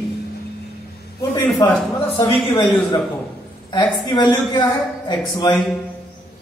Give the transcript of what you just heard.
Put in first मतलब सभी की वैल्यूज रखो। X की वैल्यू क्या है? Xy।